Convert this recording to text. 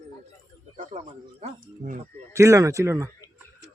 চিল্লো না, চিল্লো না।